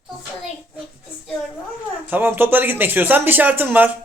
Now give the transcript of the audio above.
Toplara gitmek istiyorum ama. Tamam, toplara gitmek istiyorsan bir şartım var.